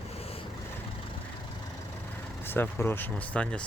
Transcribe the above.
Все в хорошому стані.